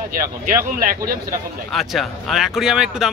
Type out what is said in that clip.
যেরকম যেরকম অ্যাকোয়ারিয়াম সেরকম লাইট। আচ্ছা, আর অ্যাকোয়ারিয়ামে একটু দাম।